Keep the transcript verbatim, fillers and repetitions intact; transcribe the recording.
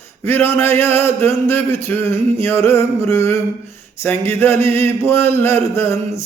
Viraneye döndü bütün yar ömrüm, sen gideli bu ellerden.